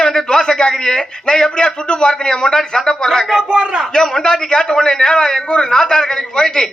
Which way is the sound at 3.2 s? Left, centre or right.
Centre.